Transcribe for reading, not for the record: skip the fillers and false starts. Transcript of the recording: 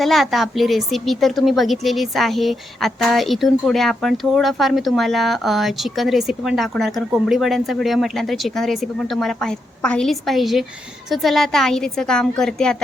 चला आता आपली रेसिपी तर तुम्ही बघितलेलीच आहे. आता इथून पुढे आपण थोडंफार मी तुम्हाला चिकन रेसिपी पण दाखवणार, कारण कोंबडी वड्यांचा व्हिडिओ म्हटल्यानंतर चिकन रेसिपी पण तुम्हाला पाहिलीच पाहिजे. सो चला आता आई तिचं काम करते आता.